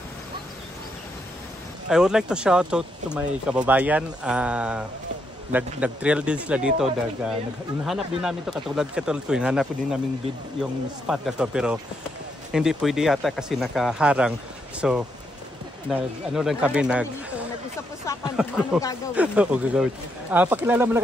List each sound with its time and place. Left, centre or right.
1.9 s speech: centre
18.3 s speech: centre